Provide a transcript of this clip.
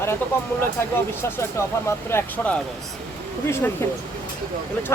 আর এত কম মূল্যে থাকবে অবিশ্বাস্য একটা অফার, মাত্র 100 টাকা গজ। খুবই সুন্দর। এগুলো।